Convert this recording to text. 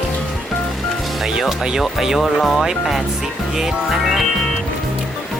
อายุอายุอายุ180 เยนนะฮะ